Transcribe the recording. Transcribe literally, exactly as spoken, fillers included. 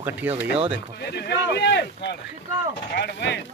इकट्ठी हो गई है, वो देखो।